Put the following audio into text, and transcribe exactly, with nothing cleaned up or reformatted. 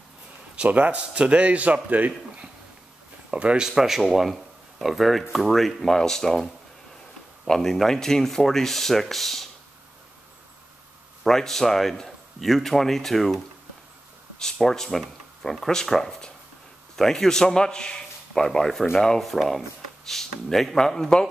So that's today's update, a very special one, a very great milestone on the nineteen forty-six Brightside U twenty-two Sportsman from Chris Craft. Thank you so much. Bye-bye for now from Snake Mountain Boat.